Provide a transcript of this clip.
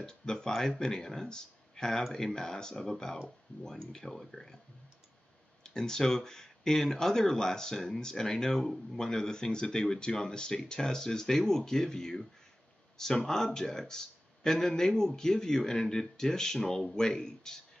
The 5 bananas have a mass of about 1 kilogram. And so in other lessons, and I know one of the things that they would do on the state test is they will give you some objects and then they will give you an additional weight.